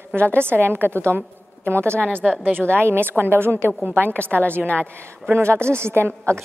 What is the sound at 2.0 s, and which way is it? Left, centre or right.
Speech, left.